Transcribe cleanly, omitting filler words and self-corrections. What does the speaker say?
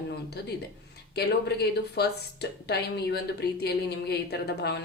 ಅನ್ನುವಂಥದ್ದು ಇದೆ. ಕೆಲವೊಬ್ಬರಿಗೆ ಇದು ಫಸ್ಟ್ ಟೈಮ್ ಈ ಒಂದು ಪ್ರೀತಿಯಲ್ಲಿ ನಿಮಗೆ ಈ ಥರದ ಭಾವನೆ.